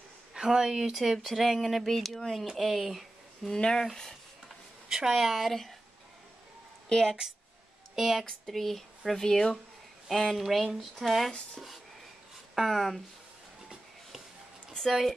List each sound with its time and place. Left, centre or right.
0.3 s speech: centre
1.1 s speech: centre
3.4 s speech: centre
4.8 s a sound: centre
5.1 s speech: centre
6.9 s speech: centre
7.9 s speech: centre
8.5 s speech: centre
10.5 s speech: centre
12.5 s speech: centre
14.9 s speech: centre